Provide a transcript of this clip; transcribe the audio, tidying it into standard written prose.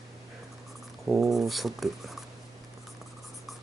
高速。